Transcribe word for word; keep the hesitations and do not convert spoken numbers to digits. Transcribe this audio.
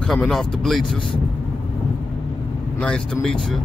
Coming off the bleachers. Nice to meet you.